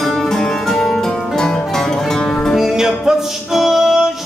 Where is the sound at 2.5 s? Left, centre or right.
Centre.